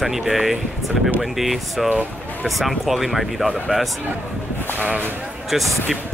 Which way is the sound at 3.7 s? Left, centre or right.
Right.